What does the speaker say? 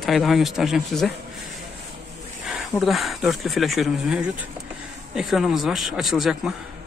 Detay daha göstereceğim size. Burada dörtlü flaşörümüz mevcut. Ekranımız var. Açılacak mı?